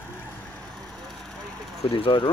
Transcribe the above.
Footings later.